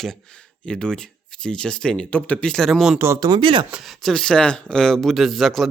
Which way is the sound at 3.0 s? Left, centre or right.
Right.